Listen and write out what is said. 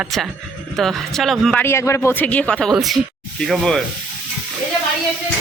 আচ্ছা, তো চলো বাড়ি একবার পৌঁছে গিয়ে কথা বলছি। কি খবর? বাড়ি এসে।